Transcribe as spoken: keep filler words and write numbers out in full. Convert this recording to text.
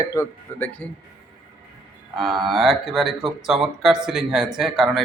একটু দেখি। একেবারে খুব চমৎকার সিলিং হয়েছে, কারণ।